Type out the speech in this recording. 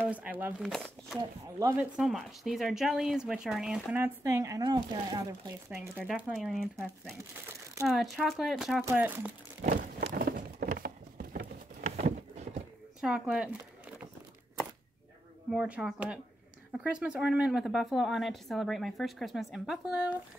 I love this shit. I love it so much. These are jellies, which are an Antoinette's thing. I don't know if they're another place thing, but they're definitely an Antoinette's thing. Chocolate, chocolate, chocolate, more chocolate. A Christmas ornament with a buffalo on it to celebrate my first Christmas in Buffalo.